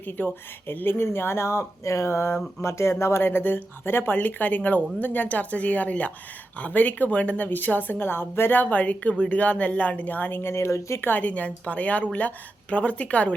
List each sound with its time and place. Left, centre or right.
0.2 s a woman's voice: left
11.0 s a woman's voice: left